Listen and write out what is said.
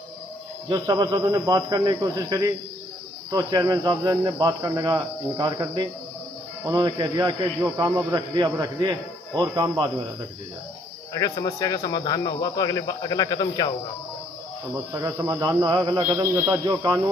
जो सभासदों ने बात करने की कोशिश करी तो चेयरमैन साहब ने बात करने का इनकार कर दी। उन्होंने कह दिया कि जो काम अब रख दिए अब रख दिए और काम बाद में रख दिया जाए। अगर समस्या का समाधान ना हुआ तो अगला कदम क्या होगा? समस्या का समाधान ना हो, अगला कदम जो था, जो कानून।